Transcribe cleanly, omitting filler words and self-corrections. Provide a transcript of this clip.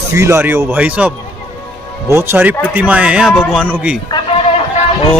Feel आ रही हो भाई साहब, बहुत सारी प्रतिमाएं हैं यहाँ भगवानों की। और।